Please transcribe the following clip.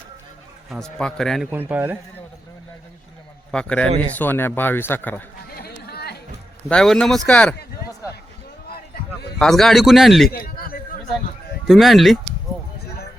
आज पाखरे आणि कोण पाहिले? पाखरे आणि सोन्या 22-11. ड्रायव्हर नमस्कार. आज गाडी कुणी आणली? तुम्ही आणली?